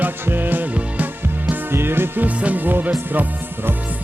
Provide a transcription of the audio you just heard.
Przyjacielu, spirytusem głowę skrop, skrop.